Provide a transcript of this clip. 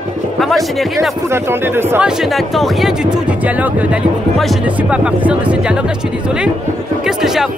Ah, moi, je n'ai rien à foutre. Vous attendez de ça? Moi, je n'attends rien du tout du dialogue d'Ali Bongo. Moi, je ne suis pas partisan de ce dialogue-là, je suis désolée. Qu'est-ce que j'ai à